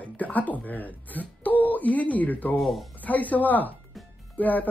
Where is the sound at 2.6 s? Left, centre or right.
Centre.